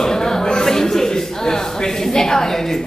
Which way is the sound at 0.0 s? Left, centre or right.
Centre.